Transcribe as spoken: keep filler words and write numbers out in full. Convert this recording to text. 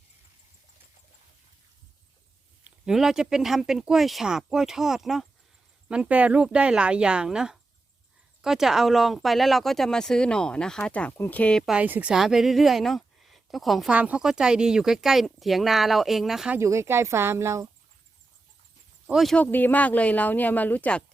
หรือเราจะเป็นทำเป็นกล้วยฉาบกล้วยทอดเนาะ มันแปรรูปได้หลายอย่างนะ ก็จะเอาลองไปแล้วเราก็จะมาซื้อหน่อนะคะ จากคุณเคไปศึกษาไปเรื่อยๆเนาะเจ้าของฟาร์มเขาก็ใจดีอยู่ใกล้ๆเถียงนาเราเองนะคะ อยู่ใกล้ๆฟาร์มเรา โอ้โชคดีมากเลยเราเนี่ยมารู้จัก